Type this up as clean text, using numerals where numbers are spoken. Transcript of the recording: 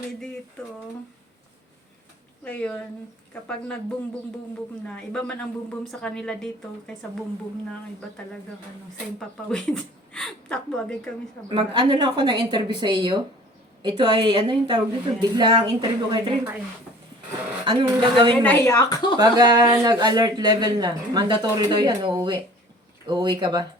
Dito. Ngayon, kapag nag-boom boom boom boom na, iba man ang boom boom sa kanila dito kaysa boom boom na iba talaga ano, sa impapawid. Takbo agad kami sa baba. Mag-ano lang ako ng interview sa iyo. Ito ay, ano yung tawag dito? Biglang interview kay Trin. Kain. Anong gagawin mo? Nahiya ako. Pag nag-alert level na, mandatory daw yan, uuwi. Uuwi ka ba?